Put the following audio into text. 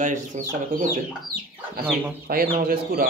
Wydaje, że są same koguty. Znaczy, ta jedna może jest kura.